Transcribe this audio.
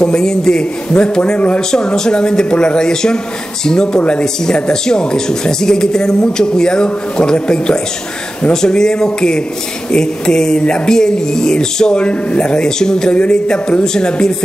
Conveniente no exponerlos al sol, no solamente por la radiación, sino por la deshidratación que sufren. Así que hay que tener mucho cuidado con respecto a eso. No nos olvidemos que la piel y el sol, la radiación ultravioleta, producen la piel.